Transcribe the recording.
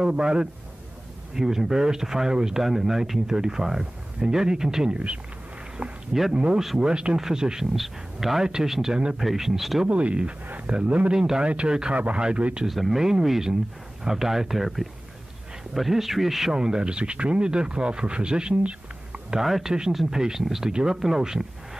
About it, he was embarrassed to find it was done in 1935. And yet he continues, yet most Western physicians, dietitians, and their patients still believe that limiting dietary carbohydrates is the main reason of diet therapy. But history has shown that it's extremely difficult for physicians, dietitians, and patients to give up the notion.